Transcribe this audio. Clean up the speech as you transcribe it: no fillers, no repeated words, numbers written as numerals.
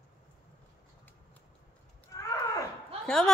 Come